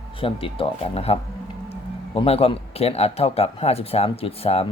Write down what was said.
เชื่อมติดต่อกันนะครับ ผมให้ความเค้นอัดเท่ากับ 53.3